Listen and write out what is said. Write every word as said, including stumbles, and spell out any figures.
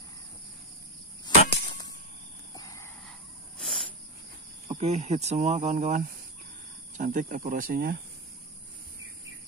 Oke, hit semua kawan-kawan. Cantik akurasinya.